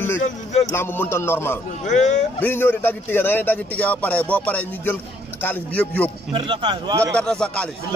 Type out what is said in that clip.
Léegi lamb mënut a normal. Dañuy ñëw di dagg ticket, da ngay dagg ticket ba pare, boo paree ñu jël xaalis bi yëpp yóbbu. Nga perte sa xaalis.